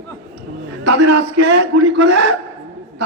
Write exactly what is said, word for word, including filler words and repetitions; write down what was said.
তাদের আজকে গুলি করে।